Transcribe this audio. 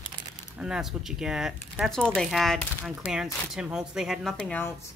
And that's what you get. That's all they had on clearance for Tim Holtz. They had nothing else.